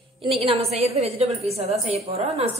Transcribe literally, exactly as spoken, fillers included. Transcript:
இன்றைக்கி நம்ம செய்கிறது வெஜிடபிள் பீஸா தான் செய்ய போகிறோம். நான்.